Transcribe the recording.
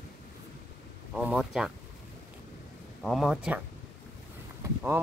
おもちゃ。おもちゃ。お。